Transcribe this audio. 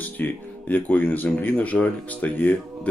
Якої на землі, на жаль, стає.